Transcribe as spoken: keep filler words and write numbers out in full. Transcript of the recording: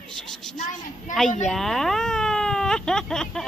अय्या.